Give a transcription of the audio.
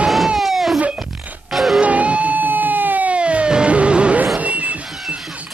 Love!